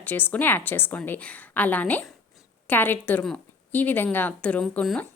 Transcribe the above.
చేసుకుని యాడ్ చేసుకోండి. అలానే క్యారెట్ తురుము ఈ విధంగా తురుముకున్న.